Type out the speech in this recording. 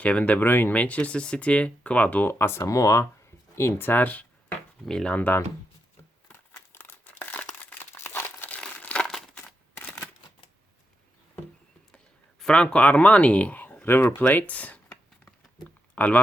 Kevin De Bruyne Manchester City, Kwadwo Asamoah Inter Milan'dan. Franco Armani River Plate. Alvaro.